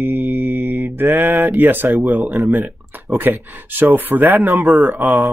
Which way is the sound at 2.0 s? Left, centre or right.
Right.